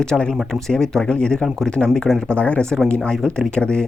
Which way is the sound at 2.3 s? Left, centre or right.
Left.